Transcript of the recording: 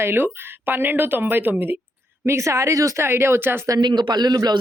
1299. మీకు శారీ చూస్తే ఐడియా వచ్చేస్తుంది. ఇంకా పల్లులు, బ్లౌజ్.